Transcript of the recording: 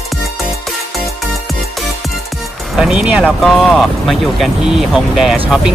ตอนนี้เนี่ยเราก็มาอยู่กันที่ฮงแดช้อปปิ้ง